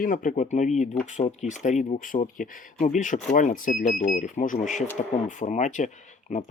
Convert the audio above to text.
Наприклад, нові 200 і старі 200. Ну, більш актуально це для доларів. Можемо ще в такому форматі.